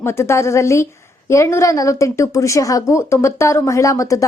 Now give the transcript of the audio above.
ಮತದಾರರಲ್ಲಿ 248 ಪುರುಷ ಹಾಗೂ 96 ಮಹಿಳಾ ಮತದಾರರು.